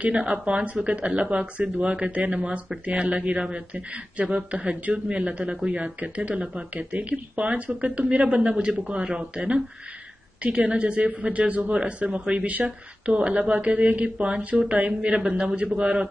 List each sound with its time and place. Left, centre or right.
0.0 s a man's voice: right
4.5 s a man's voice: right